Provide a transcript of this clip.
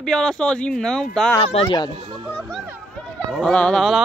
Biola sozinho não dá, rapaziada. Olha lá, olha lá, olha lá.